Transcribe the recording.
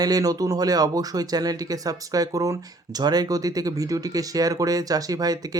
চ্যানেলে নতুন হলে অবশ্যই চ্যানেলটিকে সাবস্ক্রাইব করুন। ঝড়ের গতি থেকে ভিডিওটিকে শেয়ার করে চাষি ভাই থেকে।